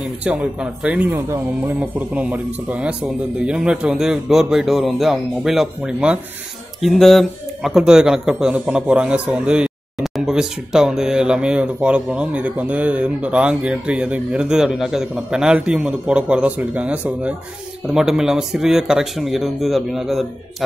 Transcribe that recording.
நியமித்து அவங்களுக்கான ட்ரைனிங்கை வந்து அவங்க மூலியமாக கொடுக்கணும் அப்படின்னு சொல்கிறாங்க. ஸோ வந்து இந்த எனுமினேட்டர் வந்து door by door வந்து அவங்க மொபைல் ஆப் மூலிமா இந்த மக்கள் தொகை கணக்கெடுப்பை வந்து பண்ண போகிறாங்க. ஸோ வந்து ரொம்பவே ஸ்ட்ரிக்டாக வந்து எல்லாமே வந்து ஃபாலோ பண்ணணும். இதுக்கு வந்து எதுவும் ராங் என்ட்ரி எதுவும் இருந்தது அப்படின்னாக்கா அதுக்கான பெனால்ட்டியும் வந்து போட போகிறதா சொல்லியிருக்காங்க. ஸோ வந்து அது மட்டும் இல்லாமல் சிறிய கரெக்ஷன் இருந்தது அப்படின்னாக்கா அதை